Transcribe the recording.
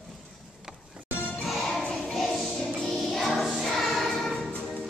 Every fish in the ocean.